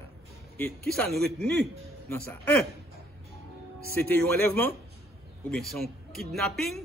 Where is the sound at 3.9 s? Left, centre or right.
Centre.